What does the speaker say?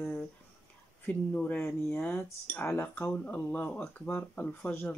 في النورانيات على قول الله أكبر الفجر.